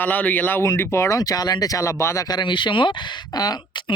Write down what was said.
పొలాలు ఇలా ఉండిపోవడం చాలా అంటే చాలా బాధాకరం విషయము.